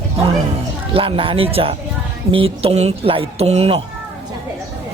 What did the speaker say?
ล้านนานี่จะมีตุงหลายตุงเนาะ